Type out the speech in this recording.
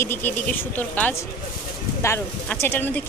এদিকে এদিকে সুতোর কাজ, দারুণ। আচ্ছা, এটার মধ্যে।